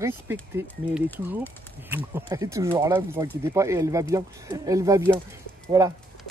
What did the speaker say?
Respecté, mais elle est toujours là, vous inquiétez pas, et elle va bien, elle va bien. Voilà.